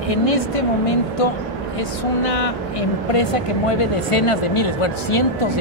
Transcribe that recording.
En este momento es una empresa que mueve decenas de miles, bueno, cientos de